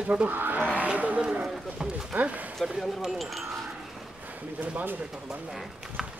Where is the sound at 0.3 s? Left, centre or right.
Right.